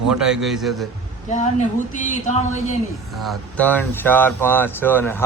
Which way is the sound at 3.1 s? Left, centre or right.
Centre.